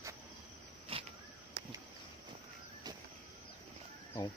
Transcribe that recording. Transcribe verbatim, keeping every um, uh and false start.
เอา